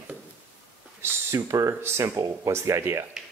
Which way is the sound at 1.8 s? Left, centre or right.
Right.